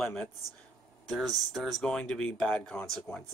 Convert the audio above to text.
Limits, there's going to be bad consequences.